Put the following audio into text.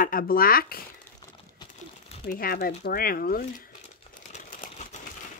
A black. We have a brown.